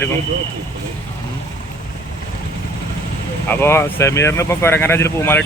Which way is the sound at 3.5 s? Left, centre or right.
Centre.